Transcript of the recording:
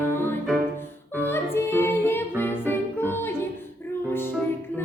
У тієї близенької рушник.